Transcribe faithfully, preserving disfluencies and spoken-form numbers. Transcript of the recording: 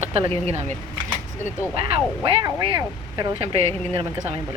Talaga yung ginamit. So, ganito, wow, wow, wow. Pero syempre, hindi na naman kasama yung balat.